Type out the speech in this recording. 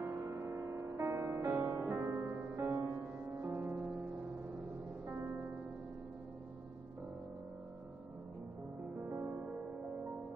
(no speech)